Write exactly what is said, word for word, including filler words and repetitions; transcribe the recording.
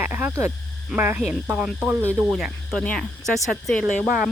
ถ้าเกิดมาเห็นตอนต้นฤดูเนี่ย ตัวเนี้ยจะชัดเจนเลยว่า